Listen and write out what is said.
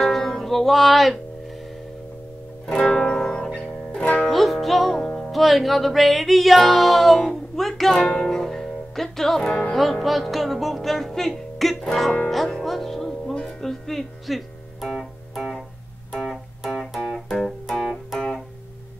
Alive. Who's playing on the radio? Wake up! Get up! Everybody's gonna move their feet. Get up! Everybody's gonna move their feet. Please.